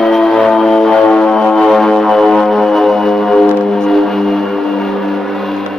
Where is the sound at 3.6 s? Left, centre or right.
Centre.